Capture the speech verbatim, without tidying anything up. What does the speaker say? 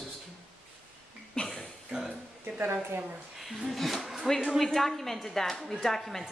Sister? Okay, got it. Get that on camera. We, we've documented that. We've documented.